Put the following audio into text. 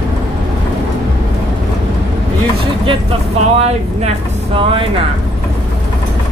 You should get the 5 next sign up.